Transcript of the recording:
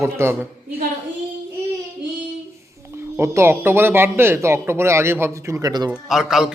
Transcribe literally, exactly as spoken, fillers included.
করতে হবে। ওর তো অক্টোবরে বার্থডে, তো অক্টোবরের আগে ভাবছি চুল কেটে দেবো। আর কালকে।